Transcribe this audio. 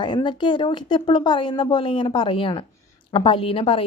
എന്നൊക്കെ രോഹിത് എപ്പോഴും പറയുന്ന പോലെ ഇങ്ങനെ പറയുകയാണ്. അപ്പം അലീന.